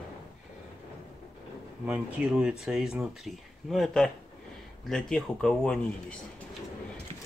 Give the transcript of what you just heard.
Монтируется изнутри. Но это для тех, у кого они есть.